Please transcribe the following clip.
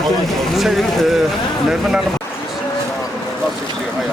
Nermin Hanım. Nasıl gidiyor hayat?